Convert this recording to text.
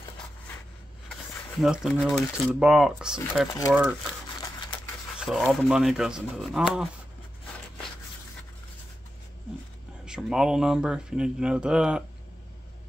Nothing really to the box, some paperwork. So all the money goes into the knife. Here's your model number if you need to know that.